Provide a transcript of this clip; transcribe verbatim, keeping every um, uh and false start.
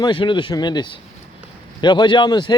Şunu düşünmeliyiz. Yapacağımız her